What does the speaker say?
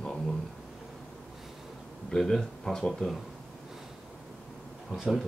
Normal. Bladder, pass water. Pass Sorry? Water.